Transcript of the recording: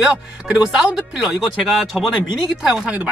그리고 사운드 필러, 이거 제가 저번에 미니 기타 영상에도